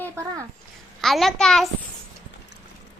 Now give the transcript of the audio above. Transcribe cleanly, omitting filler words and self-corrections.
പറ. Hello guys.